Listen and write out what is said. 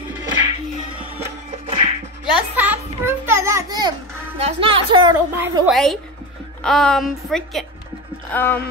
Just have proof that that's him. That's not Turtle, by the way. Freaking.